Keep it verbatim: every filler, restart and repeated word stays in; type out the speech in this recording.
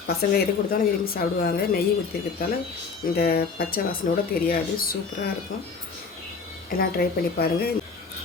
பசங்க எது கொடுத்தாலும் விரும்பி சாப்பிடுவாங்க. நெய் ஊற்றிருக்கிறதால இந்த பச்சை வாசனையோட தெரியாது, சூப்பராக இருக்கும். எல்லாம் ட்ரை பண்ணி பாருங்கள்.